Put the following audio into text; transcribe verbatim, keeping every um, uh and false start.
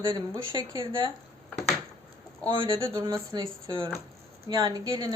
Modelim bu şekilde. Öyle de durmasını istiyorum. Yani gelin.